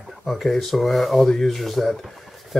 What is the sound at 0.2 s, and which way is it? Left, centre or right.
Speech, centre.